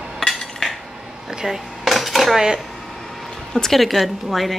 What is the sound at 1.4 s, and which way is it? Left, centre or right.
Dishes, right.